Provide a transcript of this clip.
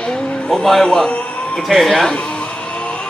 お前は Qué chévere, ¿ah?